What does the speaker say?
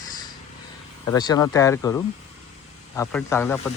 रचना तयार करून आपण चांगल्या पद्धतीने.